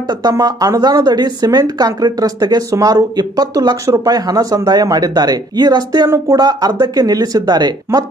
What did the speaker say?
ತಮ್ಮ ಅನುದಾನದಡಿ cement concrete ರಸ್ತೆಗೆ ಸುಮಾರು 20 ಲಕ್ಷ ರೂಪಾಯಿ ಹಣ ಸಂದಾಯ ಮಾಡಿದ್ದಾರೆ. ಈ ರಸ್ತೆಯನ್ನು ಕೂಡ ಅರ್ಧಕ್ಕೆ ನಿಲ್ಲಿಸಿದ್ದಾರೆ. ಮತ್ತು